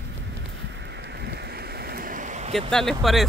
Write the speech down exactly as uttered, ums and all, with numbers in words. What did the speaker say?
¿Qué tal les parece?